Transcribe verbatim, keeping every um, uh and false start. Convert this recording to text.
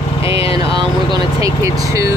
And um, we're gonna take it to